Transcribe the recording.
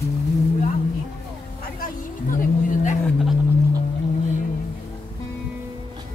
뭐야, 언니? 다리가 2m 돼 보이는데?